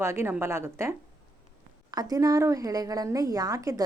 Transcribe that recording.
ನಂಬಲಾಗುತ್ತೆ. 16 ಎಳೆಗಳನ್ನೇ ಯಾಕೆ?